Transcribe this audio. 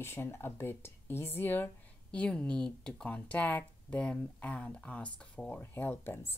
A bit easier, you need to contact them and ask for help and